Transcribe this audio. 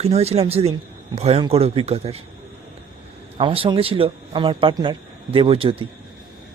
হয়েছিলাম সেদিন ভয়ঙ্কর অভিজ্ঞতার। আমার সঙ্গে ছিল আমার পার্টনার দেবজ্যোতি।